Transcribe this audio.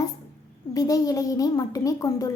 விதை இலையினை மட்டுமே கொண்டுள்ளன.